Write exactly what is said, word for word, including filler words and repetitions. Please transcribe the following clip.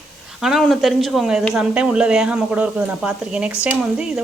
ஆனால் ஒன்று தெரிஞ்சுக்கோங்க, இது சம்டைம் உள்ளே வேகாமல் கூட இருக்குது, நான் பார்த்துருக்கேன். நெக்ஸ்ட் டைம் வந்து இதை.